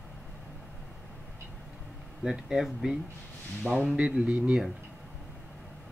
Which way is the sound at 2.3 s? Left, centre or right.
Centre.